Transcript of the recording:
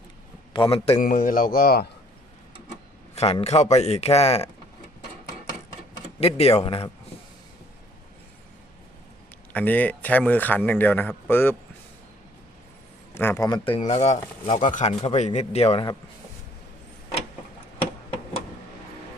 พอมันตึงมือเราก็ ขันเข้าไปอีกแค่ นิดเดียวนะครับ อันนี้ใช้มือขันอย่างเดียวนะครับปึ๊บ พอมันตึงแล้วก็เราก็ขันเข้าไปอีกนิดเดียวนะครับ